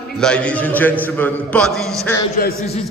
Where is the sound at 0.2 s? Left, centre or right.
Centre.